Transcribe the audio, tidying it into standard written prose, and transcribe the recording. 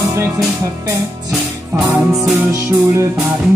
Cornflakes sind perfekt. Fahren zur Schule, parken.